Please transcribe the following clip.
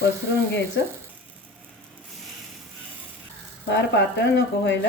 पसरून घ्यायचं. फार पातळ नको व्हायला.